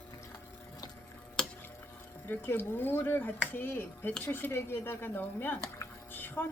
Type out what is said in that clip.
이렇게 무를 같이 배추 시래기에다가 넣으면 시원한.